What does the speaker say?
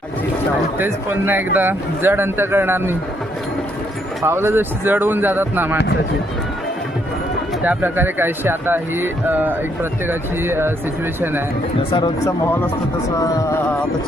आणि तेच पुन्हा एकदा जड अंतकरणाने पावलं जशी जड होऊन जातात ना माणसाची, त्या प्रकारे काहीशी आता ही एक प्रत्येकाची सिच्युएशन आहे. जसा रोजचा माहोल असतो तसा आता.